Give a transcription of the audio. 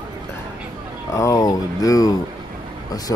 Oh, dude. So.